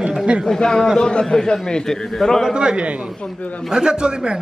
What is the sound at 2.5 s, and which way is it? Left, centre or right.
A man's voice, right.